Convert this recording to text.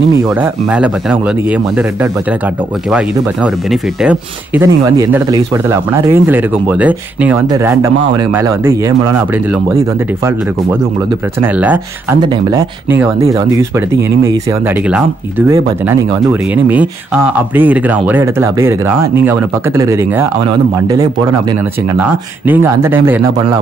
எனிமியோட மேலே பார்த்தீங்கன்னா உங்களுக்கு வந்து ஏம் வந்து ரெட் டாட் பார்த்தீங்கன்னா காட்டும். ஓகேவா? இது பார்த்தீங்கன்னா ஒரு பெனிஃபிட். இதை நீங்கள் வந்து எந்த இடத்துல யூஸ் படுத்தலாம் அப்படின்னா ரேஞ்சில் இருக்கும்போது நீங்கள் வந்து ரேண்டமாக அவனுக்கு மேலே வந்து ஏம் விழணும் அப்படின்னு சொல்லும்போது இது வந்து டிஃபால்ட்டில் இருக்கும்போது உங்களுக்கு வந்து பிரச்சனை இல்லை. அந்த டைமில் நீங்கள் வந்து இதை வந்து யூஸ் படுத்தி எனிமி ஈஸியாக வந்து அடிக்கலாம். இதுவே பார்த்தீங்கன்னா நீங்கள் வந்து ஒரு எனிமி அப்படியே இருக்கிறான், ஒரே இடத்துல அப்படியே இருக்கிறான், நீங்கள் அவனை பக்கத்தில் இருக்கிறீங்க, அவனை வந்து மண்டையிலே போடணும் அப்படின்னு நினச்சிங்கன்னா நீங்கள் அந்த டைமில் என்ன பண்ணலாம்?